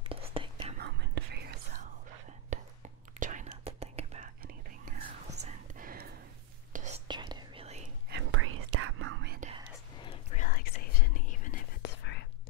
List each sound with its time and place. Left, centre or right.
0.1 s whispering: right
0.7 s whispering: right
7.1 s whispering: centre
8.1 s whispering: right
10.0 s whispering: left